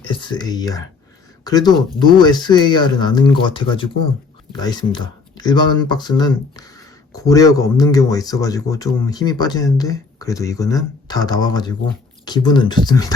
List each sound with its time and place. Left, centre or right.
0.0 s speech: centre